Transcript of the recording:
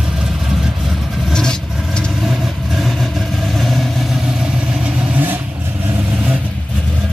(no speech)